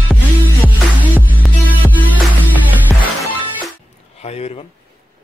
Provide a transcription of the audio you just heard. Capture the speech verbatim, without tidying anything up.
Hi everyone.